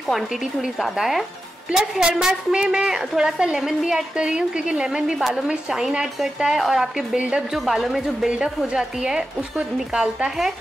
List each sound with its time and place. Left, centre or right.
0.7 s speech: centre
4.2 s speech: centre